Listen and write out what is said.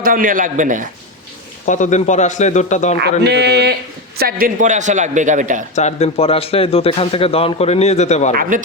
কোথাও নেওয়া লাগবে না। কতদিন পরে আসলে এই দুধটা দহন করে আপনি নিতে পারবেন? 4 দিন পরে আসা লাগবে গাভিটা। 4 দিন পরে আসলে এই দুধ এখান থেকে দহন করে নিয়ে যেতে পারবে। আপনি।